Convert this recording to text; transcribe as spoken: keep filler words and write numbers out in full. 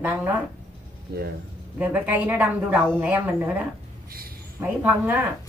Đằng đó. Yeah. Rồi cái cây nó đâm vô đầu em mình nữa đó. Mấy phân á.